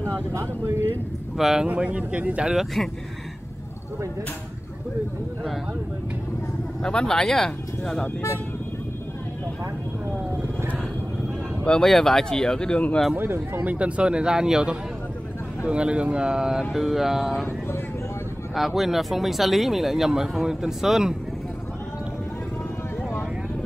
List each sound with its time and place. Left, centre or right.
0.0 s speech: right
1.3 s speech: centre
1.7 s a man's voice: right
2.5 s speech: centre
6.8 s speech: centre
11.6 s speech: centre
13.1 s speech: right
13.6 s speech: right; by 17.5 s centre
17.5 s speech: left
18.5 s speech: centre